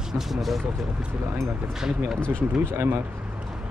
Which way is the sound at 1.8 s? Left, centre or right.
Centre.